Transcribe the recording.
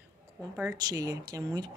Compartilha, que é muito